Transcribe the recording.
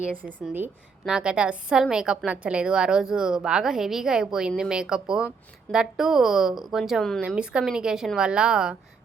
చేసేసింది. నాకైతే అస్సలు మేకప్ నచ్చలేదు. ఆ రోజు బాగా హెవీగా అయిపోయింది మేకప్. That కొంచెం మిస్కమ్యూనికేషన్ వల్ల.